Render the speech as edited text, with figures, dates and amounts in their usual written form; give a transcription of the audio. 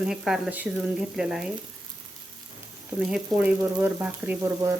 हे कारलं शिजवून घेतलेलं आहे. तुम्ही हे पोळीबरोबर, भाकरीबरोबर.